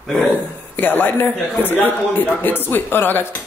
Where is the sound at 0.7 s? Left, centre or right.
Left.